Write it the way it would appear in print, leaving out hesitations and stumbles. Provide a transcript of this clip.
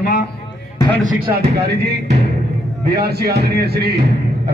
खंड शिक्षा अधिकारी जी, बीआरसी आदरणीय श्री।